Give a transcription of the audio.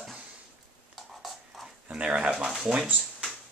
And there I have my points.